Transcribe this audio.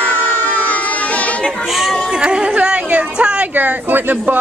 I like a tiger with the.